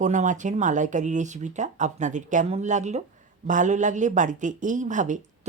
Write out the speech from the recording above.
পোনা মাছের মালাইকারি রেসিপিটা আপনাদের কেমন লাগলো? ভালো লাগলে বাড়িতে এইভাবে।